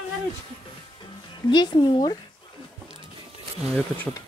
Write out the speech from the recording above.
На ручке. Где Снюр? А это что-то.